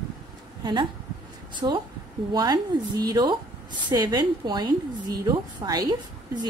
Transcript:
है ना। सो 107.050।